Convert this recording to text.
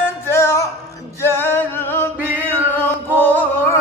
تعجل بالقرآن.